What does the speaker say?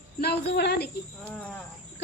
नाव जवळ आले की.